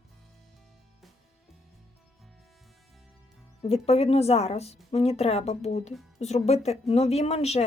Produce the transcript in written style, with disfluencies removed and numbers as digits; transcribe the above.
Відповідно, зараз мені треба буде зробити нові манжети.